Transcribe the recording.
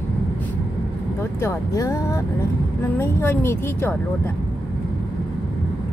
รถจอดเยอะเลยมันไม่ค่อยมีที่จอดรถอะ